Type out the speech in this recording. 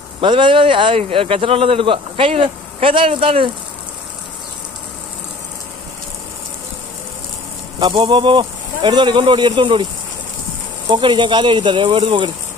മതി മതി മതി, കച്ചറുള്ളത് എടുക്കുക. കൈ കൈ താഴെ താഴെ. ആ പോ പോ പോ, എടുത്തോടി, കൊണ്ടോടി, എടുത്തോണ്ടോടി. പൊക്കടി, ഞാൻ കാലം എഴുതി തരാം, എടുത്ത് പൊക്കടി.